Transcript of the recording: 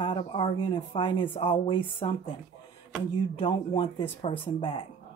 Tired of arguing and fighting. It's always something. And you don't want this person back.